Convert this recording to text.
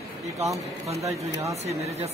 एक आम बंदा जो यहाँ से मेरे जैसा।